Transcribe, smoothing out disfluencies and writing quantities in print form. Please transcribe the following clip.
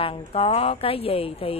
Có cái gì thì.